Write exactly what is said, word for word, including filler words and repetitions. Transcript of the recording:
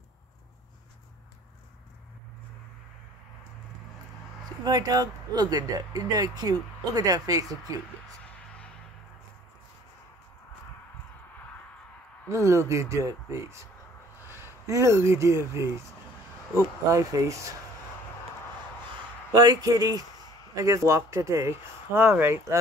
See my dog? Look at that. Isn't that cute? Look at that face of cuteness. Look at that face. Look at that face. Oh, my face. Bye, kitty. I guess walk today. All right.